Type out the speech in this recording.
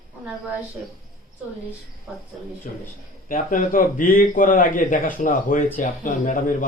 ওনার বয়স 40-45। 40। তাই আপনারা তো বিয়ে করার আগে দেখাশোনা হয়েছে আপনার ম্যাডামের।